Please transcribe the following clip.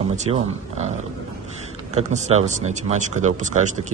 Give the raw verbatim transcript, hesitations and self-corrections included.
Локомотивом. А как настраиваться на эти матчи, когда упускаешь такие?